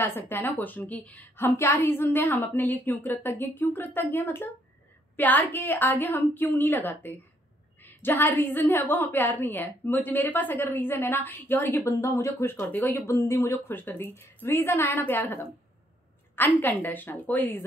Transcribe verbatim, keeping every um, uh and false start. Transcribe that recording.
आ सकता है ना क्वेश्चन की हम क्या रीजन दें, हम अपने लिए क्यों कृतज्ञ, क्यों कृतज्ञ मतलब प्यार के आगे हम क्यों नहीं लगाते। जहां रीजन है वो प्यार नहीं है। मुझे मेरे पास अगर रीजन है ना यार ये बंदा मुझे खुश कर देगा, ये बंदी मुझे खुश कर देगी, रीजन आया ना प्यार खत्म, अनकंडीशनल, कोई रीजन।